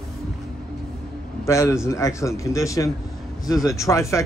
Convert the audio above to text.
Bed is in excellent condition. This is a Trifecta.